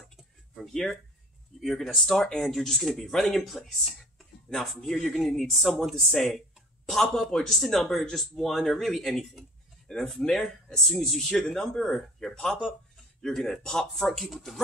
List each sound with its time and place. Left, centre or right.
0.1 s a sound: centre
1.6 s a man's voice: centre
10.8 s a man's voice: centre
12.4 s a man's voice: centre